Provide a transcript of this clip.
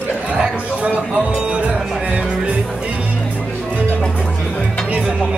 Extraordinary, even.